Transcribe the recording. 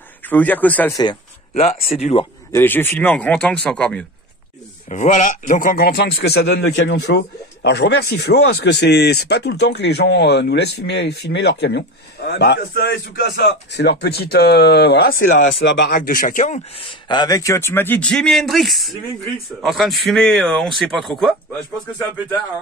Je peux vous dire que ça le fait. Là, c'est du lourd. Allez, je vais filmer en grand angle, c'est encore mieux. Voilà, donc en grand angle, ce que ça donne le camion de Flo. Alors je remercie Flo, hein, parce que c'est pas tout le temps que les gens nous laissent filmer leur camion. Ah, bah, c'est leur petite, voilà, c'est la baraque de chacun. Avec, tu m'as dit Jimi Hendrix. Jimi Hendrix. En train de fumer, on sait pas trop quoi. Bah, je pense que c'est un pétard. Hein.